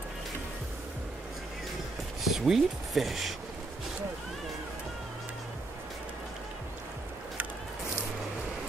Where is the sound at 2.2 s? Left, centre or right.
Centre.